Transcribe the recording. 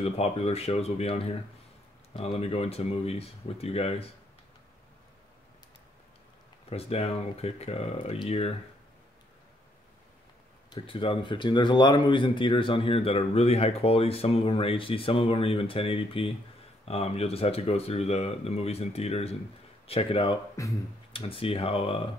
The popular shows will be on here. Let me go into movies with you guys. Press down, we'll pick a year. Pick 2015. There's a lot of movies in theaters on here that are really high quality. Some of them are HD, some of them are even 1080p. You'll just have to go through the movies in theaters and check it out and see how